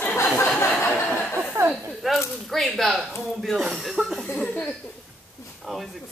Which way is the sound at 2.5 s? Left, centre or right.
Centre.